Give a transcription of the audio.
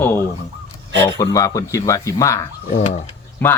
พอเพิ่นว่าเพิ่นคิดว่าสิมา เออ มา